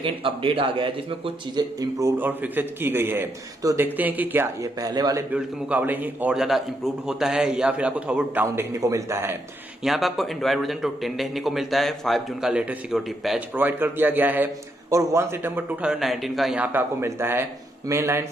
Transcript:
Second update आ गया है जिसमें कुछ चीज़ें इंप्रूव्ड और फिक्सेज की गई है। तो देखते हैं कि क्या ये पहले वाले बिल्ड के मुकाबले ही और ज़्यादा इंप्रूव्ड होता है या फिर आपको थोड़ा बहुत डाउन देखने को मिलता है। यहाँ पे आपको एंड्रॉइड वर्जन 10 देखने को मिलता है। 5 जून का latest security patch provide कर दिया गया है और 1 सितंबर 2019 का यहाँ पे आपको मिलता है मेन लाइन।